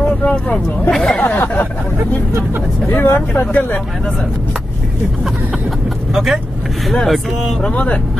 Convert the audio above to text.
No problem. We want Peggle. Okay. Okay. So Pramod.